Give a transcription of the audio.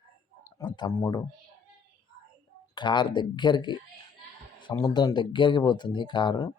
మా తమ్ముడు. కారు దగ్గరికి, సముద్రం దగ్గరికి పోతుంది కారు.